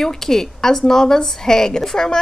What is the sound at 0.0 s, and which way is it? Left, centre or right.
A woman's voice, centre.